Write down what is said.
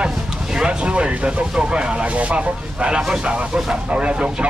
喜欢吃鮪鱼的动作快啊！来500块，来啦，阁送啊，阁送，到遐中超。